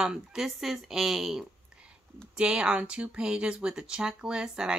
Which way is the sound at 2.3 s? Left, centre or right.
Centre.